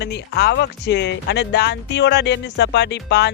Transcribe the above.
ની આવક છે અને દાંતીવાડા ડેમની સપાટી.